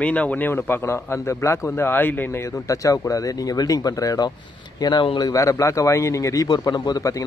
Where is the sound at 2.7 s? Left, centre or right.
Left.